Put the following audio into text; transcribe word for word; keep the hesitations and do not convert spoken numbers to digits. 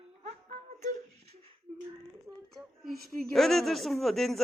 Aa, dur. Üçlü göz. Öyle dursun bu Deniz.